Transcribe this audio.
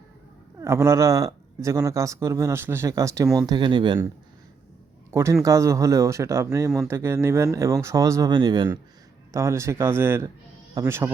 আপনারা যে কোনো কাজ করবেন, আসলে সে কাজটি মন থেকে নেবেন। কঠিন কাজ হলেও সেটা আপনি মন থেকে নেবেন এবং সহজভাবে নেবেন, তাহলে সে কাজের আপনি সফল।